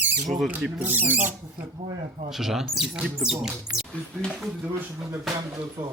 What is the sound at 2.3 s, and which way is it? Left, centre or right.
Speech, centre.